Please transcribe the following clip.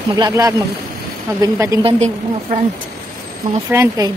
Maglaag-laag, magbanding-banding mga friend kay.